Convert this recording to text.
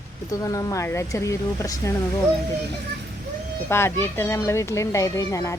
ഇത് തോന്നുന്നു മഴ ചെറിയൊരു പ്രശ്നമാണെന്ന് തോന്നുന്നുണ്ട് ഇതിന്. ഇപ്പോൾ ആദ്യമായിട്ടാണ് നമ്മളെ വീട്ടിലുണ്ടായത്. ഞാൻ.